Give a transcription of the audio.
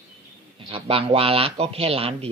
นะครับบางวาระก็แค่ล้านเดียว